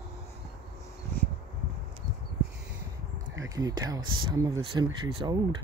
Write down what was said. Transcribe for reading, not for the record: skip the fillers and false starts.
How can you tell some of the cemetery's old?